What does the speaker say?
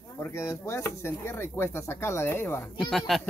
Porque después se entierra y cuesta sacarla de ahí, va.